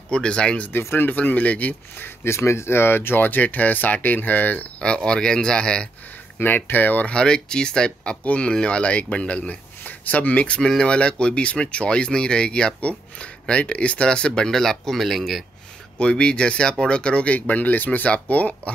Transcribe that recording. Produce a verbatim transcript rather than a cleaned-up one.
आपको designs different different मिलेगी, जिसमें जॉर्जेट है, साटिन है, ऑर्गेन्जा है, नेट है और हर एक चीज़ टाइप आपको मिलने वाला है एक बंडल में। सब मिक्स मिलने वाला है, कोई भी इसमें चॉइस नहीं रहेगी आपको, राइट। इस तरह से बंडल आपको मिलेंगे। कोई भी जैसे आप ऑर्डर करोगे एक बंडल इसमें से आपको।